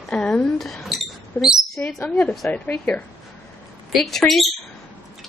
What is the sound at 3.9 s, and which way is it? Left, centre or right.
Speech, centre.